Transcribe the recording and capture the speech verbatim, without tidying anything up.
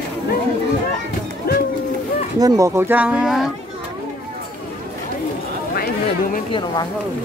Ngân bỏ khẩu trang ra. Nãy ở đường bên kia nó vắng hơn.